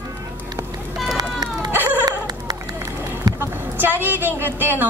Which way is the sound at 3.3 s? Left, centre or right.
Right.